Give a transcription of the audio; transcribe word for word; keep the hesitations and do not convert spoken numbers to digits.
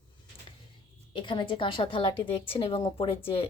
এখানে যে কাঁসা থালাটি দেখছেন এবং ওপরে যে।